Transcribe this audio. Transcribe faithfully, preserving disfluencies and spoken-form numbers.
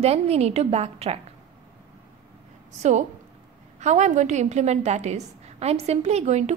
Then we need to backtrack. So how I'm going to implement that is, I'm simply going to